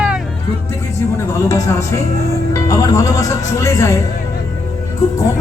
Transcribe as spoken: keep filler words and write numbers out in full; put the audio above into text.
প্রত্যেকের জীবনে ভালোবাসা আসে, আবার ভালোবাসা চলে যায়। খুব কম।